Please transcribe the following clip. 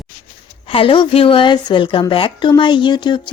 Hello viewers, welcome back to my YouTube.